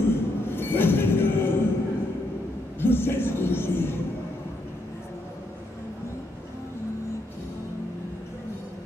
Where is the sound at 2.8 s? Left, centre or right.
Left.